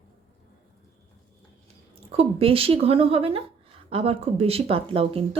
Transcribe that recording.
খুব বেশি ঘন হবে না, আবার খুব বেশি পাতলাও কিন্তু।